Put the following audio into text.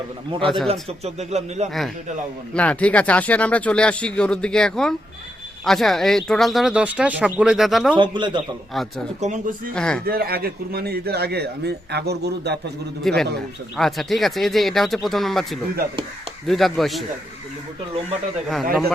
পারবে না। মোটা দেখলাম, চোখ চোখ দেখলাম, নিলাম, কিন্তু এটা লাভবান না। না, ঠিক আছে, আসেন আমরা চলে আসি গরুর দিকে এখন। আচ্ছা, এই টোটাল ধরো 10টা, সবগুলোই দাঁতালো? সবগুলোই দাঁতালো। আচ্ছা। কমন করছি, ঈদের আগে, কুরবানি ঈদের আগে আমি আগর গরু, দাঁত ফাঁস গরু দেবো, দাঁতালো দিবেন না। গরু সব দেবো। আচ্ছা ঠিক আছে, এই যে এটা হচ্ছে প্রথম নাম্বার ছিল। দুই দাঁত এটা। দুই দাঁত বয়সে। দুই দাঁত। লেবুটার লম্বাটা দেখেন, হ্যাঁ, লম্বা।